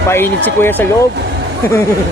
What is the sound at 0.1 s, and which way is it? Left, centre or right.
Speech, centre.